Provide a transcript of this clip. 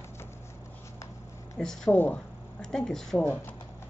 It's 4. I think it's 4.